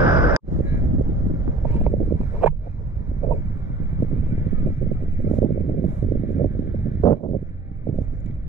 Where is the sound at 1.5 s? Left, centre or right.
Centre.